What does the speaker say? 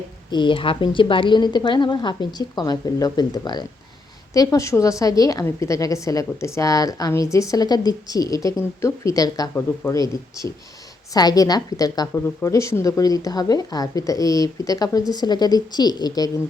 এই half inch বাড়িয়েও নিতে পারেন, আবার হাফ ইঞ্চি কমায় ফেললেও ফেলতে পারেন। তো এরপর সোজা সাইডে আমি ফিতাটাকে সেলাই করতেছি। আর আমি যে সেলাইটা দিচ্ছি এটা কিন্তু ফিতার কাপড় উপরে দিচ্ছি, সাইডে না, ফিতার কাপড় উপরে সুন্দর করে দিতে হবে। আর এই ফিতার কাপড়ের যে সেলাইটা দিচ্ছি এটা কিন্তু